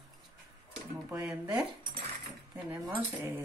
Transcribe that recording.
Como pueden ver, tenemos